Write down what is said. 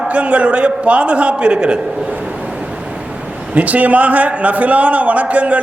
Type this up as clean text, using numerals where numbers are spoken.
வணக்கங்களுடைய பாதுகாப்பு இருக்கிறது. நிச்சயமாக நஃபிலான வணக்கங்கள்.